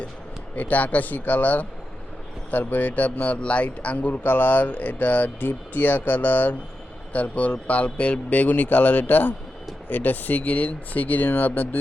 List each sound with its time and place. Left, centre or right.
0.5 s a man's voice: left